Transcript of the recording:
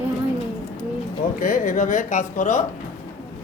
ওকে, এইভাবে কাজ করো।